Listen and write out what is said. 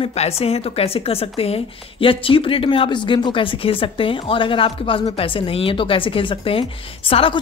में पैसे हैं तो कैसे कर सकते हैं, या चीप रेट में आप इस गेम को कैसे खेल सकते हैं, और अगर आपके पास में पैसे नहीं है तो कैसे खेल सकते हैं, सारा कुछ।